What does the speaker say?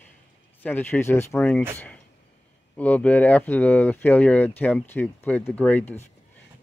Santa Teresa Springs a little bit after the failure attempt to put the grate.